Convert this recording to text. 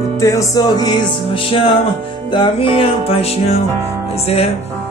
O teu sorriso, a chama da minha paixão. Mas é.